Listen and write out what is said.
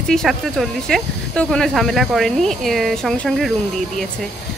7:40-এ, তো কোনো ঝামেলা করেনি, সঙ্গে সঙ্গে রুম দিয়ে দিয়েছে।